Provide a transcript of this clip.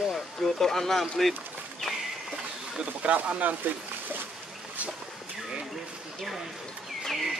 យកទៅអាណាភ្លេចយកទៅប្រក្រាបអាណាបន្តិច។